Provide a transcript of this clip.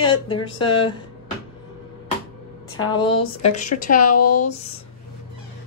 There's a towels, extra towels.